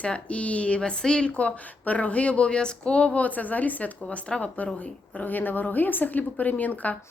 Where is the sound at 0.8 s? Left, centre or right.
Centre; by 6.9 s left.